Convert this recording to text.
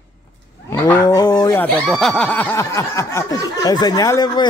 Uy, ya topó. Enseñale, pues.